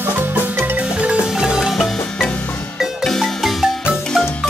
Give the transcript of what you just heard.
(no speech)